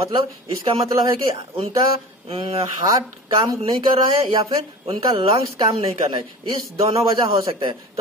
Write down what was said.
मतलब इसका मतलब है कि उनका हार्ट काम नहीं कर रहा है या फिर उनका लंग्स काम नहीं कर रहा है, इस दोनों वजह हो सकता है।